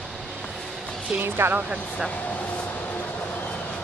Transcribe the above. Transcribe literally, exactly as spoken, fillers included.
Teeny's got all kinds of stuff.